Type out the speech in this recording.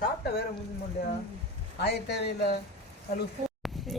சாப்பிட்ட வேற முடியுமா இல்லையா? ஆய தேவையில்லை. அது.